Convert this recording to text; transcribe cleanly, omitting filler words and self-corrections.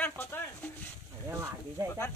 પકડ. અરે વાગી જાય.